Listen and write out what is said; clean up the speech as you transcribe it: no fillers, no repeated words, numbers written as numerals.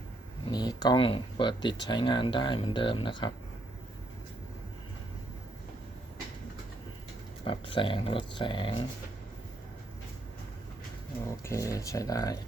นี้กล้องเปิดติดใช้งานได้เหมือนเดิมนะครับ ปรับแสงลดแสง โอเคใช้ได้